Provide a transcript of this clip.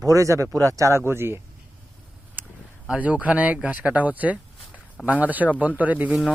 ভরে যাবে পুরা চারা গজিয়ে। আর যে ওখানে ঘাস কাটা হচ্ছে, বাংলাদেশের অভ্যন্তরে বিভিন্ন।